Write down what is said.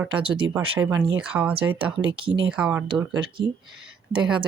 যদি বাসায় বানিয়ে খাওয়া যায় তাহলে কিনে খাওয়ার দরকার কি? দেখা যায়।